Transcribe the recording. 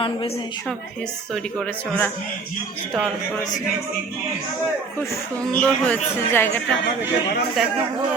Non veg সব veg তৈরি করেছে ওরা, স্টল করেছে। খুব সুন্দর হয়েছে জায়গাটা দেখা।